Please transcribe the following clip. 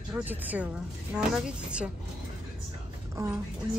Вроде целая. Но она, видите, у нее.